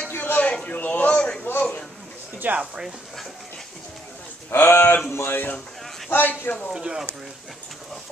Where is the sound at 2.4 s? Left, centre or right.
Right.